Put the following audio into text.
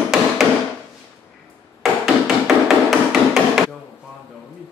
Done with Bondo. Let me.